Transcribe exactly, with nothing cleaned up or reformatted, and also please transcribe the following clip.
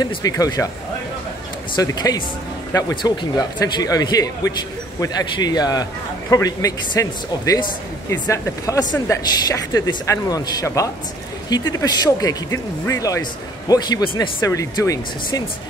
Can this be kosher? So the case that we're talking about potentially over here, which would actually uh, probably make sense of this, is that the person that shechted this animal on Shabbat, he did it b'shogeg, he didn't realize what he was necessarily doing. So since